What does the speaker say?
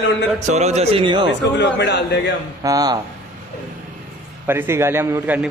सौरभ जोशी नहीं हो, इसको ब्लॉग में डाल देंगे हम। हाँ, पर इसकी गालियाँ म्यूट करनी।